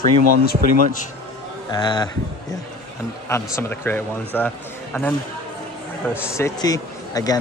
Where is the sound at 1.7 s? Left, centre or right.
Centre.